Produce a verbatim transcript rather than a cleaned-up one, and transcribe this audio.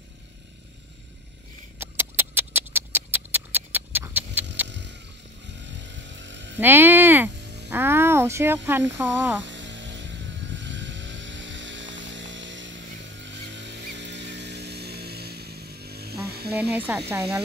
แน่ อ้าว เชือกพันคอ อ่ะ เล่นให้สะใจนะ